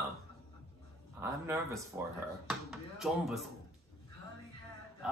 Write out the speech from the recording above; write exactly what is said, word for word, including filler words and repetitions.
I'm nervous for her. Jombus.